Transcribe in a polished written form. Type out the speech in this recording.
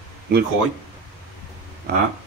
Nguyên khối. Đó.